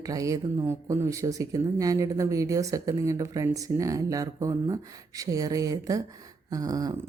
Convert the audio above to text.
Try ചെയ്ത് നോക്കുമെന്ന് വിശ്വസിക്കുന്നു. ഞാനിടുന്ന വീഡിയോസൊക്കെ നിങ്ങളുടെ ഫ്രണ്ട്സിന് എല്ലാവർക്കും ഒന്ന് ഷെയർ ചെയ്ത്.